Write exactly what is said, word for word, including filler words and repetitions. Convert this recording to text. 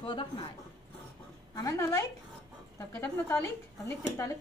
واضح معايا. عملنا like، طب كتبنا تعليق، طب نكتب تعليق.